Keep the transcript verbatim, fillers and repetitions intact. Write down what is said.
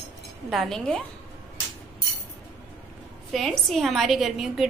डालेंगे। फ्रेंड्स, ये हमारी गर्मियों की।